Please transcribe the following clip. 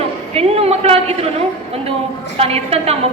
ಹೆಣ್ಣು ಮಕ್ಕಳಾಗಿದ್ರು ಒಂದು ತಾನು ಎತ್ತಂತ.